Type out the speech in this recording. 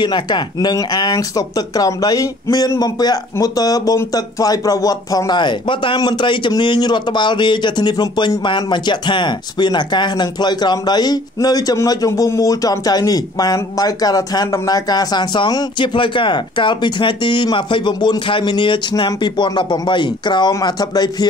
នអាកាសនិងអាងស្តុកទឹកក្រោមដីមានបំពាក់ម៉ូទ័របូមទឹកស្វ័យប្រវត្តិផងដែរ។ បើតាមមន្ត្រីជំនាញរដ្ឋបាលរាជធានីភ្នំពេញបានបញ្ជាក់ថា ស្ពានអាកាសនិងផ្លូវក្រោមដីនៅចំណុចរង្វង់មូលចោមចៅនេះបានបើកការដ្ឋានដំណើរការសាងសង់ជាផ្លូវការកាលពីថ្ងៃទី29ខែមីនាឆ្នាំ2018 ក្រោមអធិបតីភា